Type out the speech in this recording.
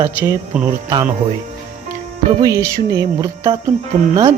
चे पुनरुत्थान होय. प्रभू येशूने मृतातून पुन्हा.